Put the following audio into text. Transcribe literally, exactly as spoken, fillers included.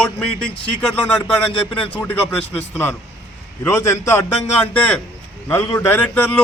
Board meeting చీకట్లో నడిపాడని చెప్పి నేను సూటిగా ప్రశ్నిస్తున్నాను. ఈరోజు ఎంత అడ్డంగా అంటే నలుగురు డైరెక్టర్లు.